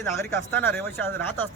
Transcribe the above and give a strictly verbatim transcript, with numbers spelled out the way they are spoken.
नागरिक असताना, रहिवासी राहत असताना.